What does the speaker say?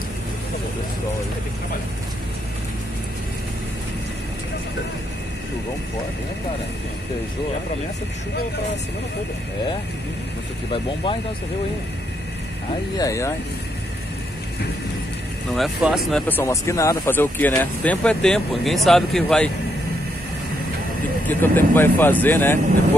Pessoal aí. Chuvão forte, né, cara? Pejou. E a promessa de chuva pra semana toda. É? Isso aqui vai bombar então, esse rio aí. Ai, ai, ai. Não é fácil, né, pessoal? Mas que nada, fazer o quê, né? Tempo é tempo, ninguém sabe o que o tempo vai fazer, né? Depois.